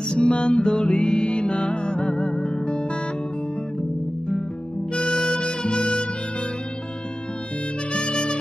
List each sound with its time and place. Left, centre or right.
0.1 s music: left
4.9 s music: centre
5.4 s music: left
7.9 s harmonica: left